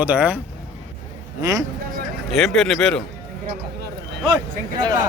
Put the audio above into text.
పోతా? ఏం పేరు నీ పేరు?